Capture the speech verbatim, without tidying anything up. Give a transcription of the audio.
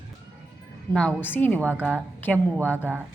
ನಾವು ಸೀನುವಾಗ, ಕೆಮ್ಮುವಾಗ.